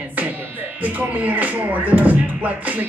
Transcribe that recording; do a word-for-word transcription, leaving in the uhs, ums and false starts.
Seconds. They call me in the horn, then I black snake.